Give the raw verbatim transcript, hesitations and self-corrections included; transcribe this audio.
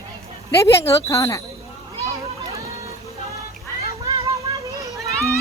ได้เพียงเอิกเขาน่ะ